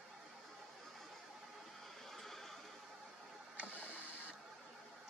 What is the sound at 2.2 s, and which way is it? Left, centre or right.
Neigh, centre.